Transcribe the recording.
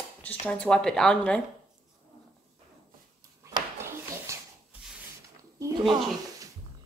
Just trying to wipe it down, you know. David. Give me a cheek.